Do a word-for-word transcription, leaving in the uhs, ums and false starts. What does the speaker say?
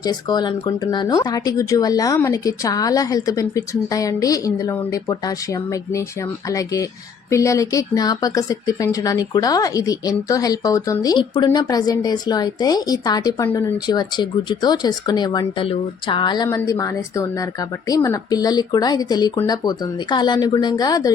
చేసుకోవాలనుకుంటున్నాను. తాటి గుజ్జు వల్ల మనకి చాలా హెల్త్ బెనిఫిట్స్ ఉంటాయండి. ఇందులో ఉండే పొటాషియం, మెగ్నీషియం, అలాగే పిల్లలకి జ్ఞాపక శక్తి పెంచడానికి కూడా ఇది ఎంతో హెల్ప్ అవుతుంది. ఇప్పుడున్న ప్రజెంట్ డేస్ లో అయితే ఈ తాటి పండు నుంచి వచ్చే గుజ్జుతో చేసుకునే వంటలు చాలా మంది మానేస్తూ ఉన్నారు కాబట్టి మన పిల్లలకి కూడా ఇది తెలియకుండా పోతుంది. కాలానుగుణంగా.